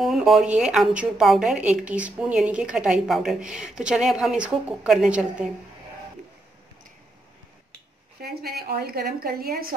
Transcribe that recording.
और ये आमचूर powder 1 teaspoon यानी कि खटाई पाउडर। तो चलें अब हम इसको कुक करने चलते हैं। फ्रेंड्स, मैंने ऑयल गरम कर लिया है।